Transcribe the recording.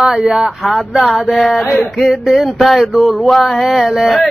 Xadhahdeen ninkii dhintay dhul waa hele.